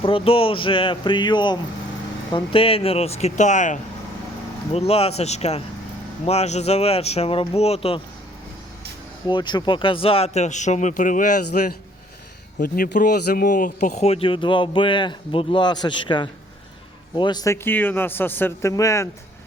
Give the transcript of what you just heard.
Продовжує прийом контейнеру з Китаю. Будь ласочка, майже завершуємо роботу. Хочу показати, що ми привезли у Дніпро зимових походів 2Б. Будь ласочка. Ось такий у нас асортимент.